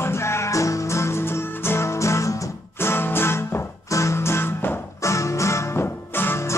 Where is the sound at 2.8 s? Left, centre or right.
Left.